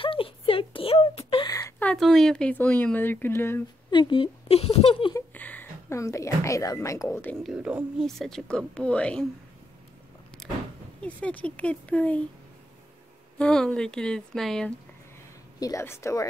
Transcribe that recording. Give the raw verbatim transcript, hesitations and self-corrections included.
He's so cute. That's only a face only a mother could love. Okay. um, but yeah, I love my golden doodle. He's such a good boy. He's such a good boy. Oh, look at his smile. He loves to work.